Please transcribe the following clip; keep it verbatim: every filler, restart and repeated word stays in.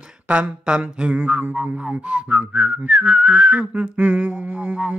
빰빰.